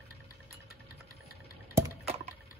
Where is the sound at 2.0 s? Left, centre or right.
Right.